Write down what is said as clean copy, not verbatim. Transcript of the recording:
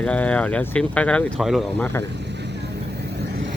แล้วซิมไฟกำลังถอยรถออกมาค่ะ